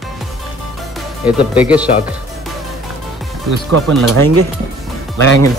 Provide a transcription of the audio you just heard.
ये तो biggest shock. तो इसको अपन लगाएंगे।